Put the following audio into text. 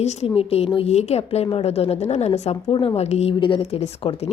Age limit ಏನು, ಹೇಗೆ apply ಮಾಡೋದು ಅನ್ನೋದನ್ನು ನಾನು ಸಂಪೂರ್ಣವಾಗಿ ಈ ವಿಡಿಯೋದಲ್ಲಿ ತಿಳಿಸ್ಕೊಡ್ತೀನಿ.